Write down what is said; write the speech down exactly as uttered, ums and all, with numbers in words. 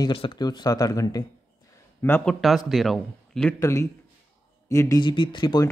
कर सकते हो सात आठ घंटे। मैं आपको टास्क दे रहा हूँ लिटरली, ये D G P three point.